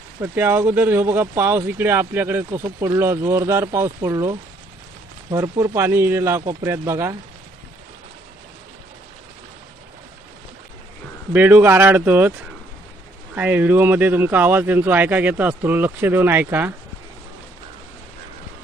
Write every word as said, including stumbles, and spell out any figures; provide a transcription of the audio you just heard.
पण त्या अगोदर हो बघा, पाऊस इकडे आपल्याकडे कसं पडलो, जोरदार पाऊस पडलो, भरपूर पाणी इलेला कोपऱ्यात बघा. बेडूक आराडतोच आहे. व्हिडिओमध्ये तुमका आवाज त्यांचो ऐका घेता असतो, लक्ष देऊन ऐका.